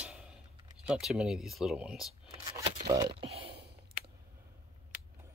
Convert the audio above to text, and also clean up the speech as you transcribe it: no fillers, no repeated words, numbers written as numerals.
There's not too many of these little ones, but.